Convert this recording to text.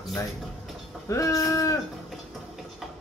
Night.